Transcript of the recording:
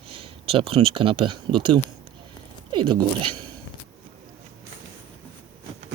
Trzeba pchnąć kanapę do tyłu i do góry.